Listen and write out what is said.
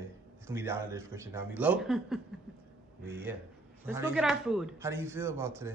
It's gonna be down in the description down below. Yeah. Let's go get our food. How do you feel about today?